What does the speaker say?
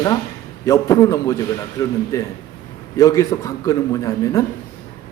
옆으로 넘어지거나 그러는데 여기서 관건은 뭐냐면은.